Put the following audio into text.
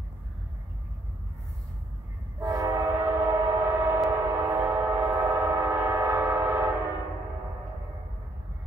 (no speech)